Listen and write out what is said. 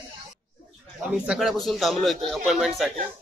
आम्ही सकाळपासून थांबलो इथे अपॉइंटमेंटसाठी.